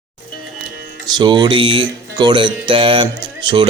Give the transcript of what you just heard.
சூடி கொடுத்த.